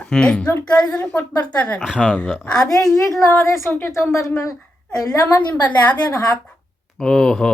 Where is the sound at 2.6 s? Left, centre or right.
Left.